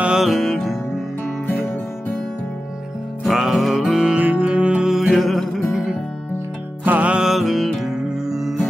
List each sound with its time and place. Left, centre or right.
0.2 s music: centre
3.3 s music: centre
4.2 s music: right
4.8 s music: centre
6.8 s music: right
7.2 s music: centre